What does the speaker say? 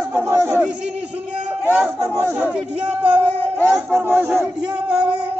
VC नहीं सुनिया, चिट्ठियां पावे, चिट्ठियां पावे।